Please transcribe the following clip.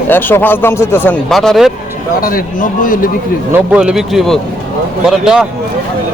105 দাম চাইতেছেন। বাটা রেট? বাটা রেট 90 হলে বিক্রি। 90 হলে বিক্রি হইব। পরেরটা?